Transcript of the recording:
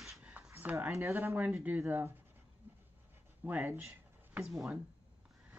So I know that I'm going to do the wedge is 1.